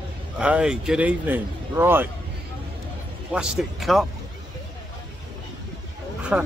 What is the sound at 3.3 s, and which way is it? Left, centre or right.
Speech, centre.